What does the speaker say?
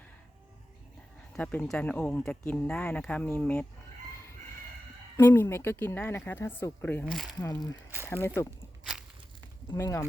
ถ้าเป็นจันโองจะกินได้นะคะ มีเม็ด ไม่มีเม็ดก็กินได้นะคะ ถ้าสุกเหลืองงอม ถ้าไม่สุก ไม่งอม